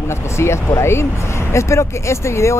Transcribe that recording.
Unas cosillas por ahí. Espero que este video